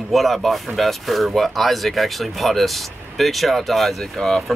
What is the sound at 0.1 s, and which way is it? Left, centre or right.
Speech, centre.